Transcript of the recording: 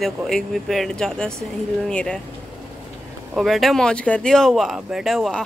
देखो एक भी पेड़ ज़्यादा से हिल नहीं रहा है। और बेटा मौज कर दिया, वाह बेटा वाह।